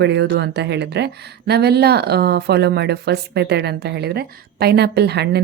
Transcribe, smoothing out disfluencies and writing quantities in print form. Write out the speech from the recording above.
ಬೆಳೆಯೋದು ಅಂತ ಹೇಳಿದ್ರೆ, ನಾವೆಲ್ಲ ಫಾಲೋ ಮಾಡೋ ಫಸ್ಟ್ ಮೆಥಡ್ ಅಂತ ಹೇಳಿದರೆ ಪೈನಾಪಲ್ ಹಣ್ಣಿನ.